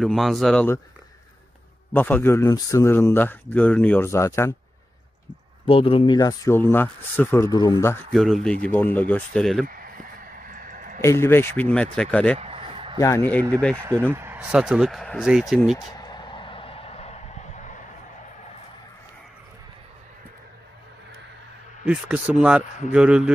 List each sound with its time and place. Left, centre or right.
0.0 s speech: centre
2.0 s speech: centre
5.7 s speech: left
8.1 s speech: centre
10.5 s a sound: right
11.0 s speech: centre
12.4 s a sound: right
13.0 s speech: centre
14.1 s speech: centre
16.0 s vehicle: centre
21.8 s speech: centre